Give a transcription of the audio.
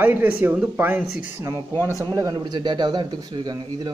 Void ratio வந்து 0.6. நம்ம போன சம்மில் கண்டுபிடிச்ச டேட்டாவை தான் எடுத்துக்க சொல்லியிருக்காங்க. இதில்.